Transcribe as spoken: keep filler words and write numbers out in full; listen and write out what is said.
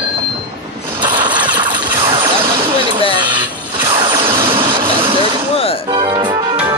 Got my twenty back. I got thirty-one.